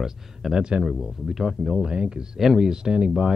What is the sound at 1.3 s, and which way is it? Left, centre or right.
Speech, centre.